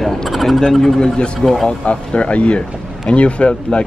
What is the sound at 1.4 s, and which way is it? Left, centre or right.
Speech, centre.